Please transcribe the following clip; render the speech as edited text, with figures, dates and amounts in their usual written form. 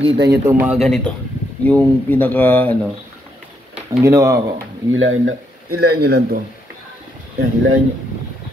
Kita niyo itong mga ganito. Yung pinaka ano, ang ginawa ko, hilain nyo lang to. Yan, hilain nyo.